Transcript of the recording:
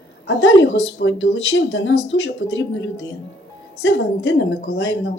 А далі Господь долучив до нас дуже потрібну людину. Це Валентина Миколаївна.